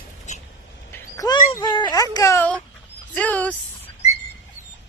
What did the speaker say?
Clover, Echo, Zeus.